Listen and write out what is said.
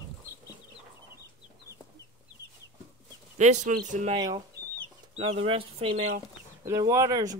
This one's the male. Now the rest are female. And their water is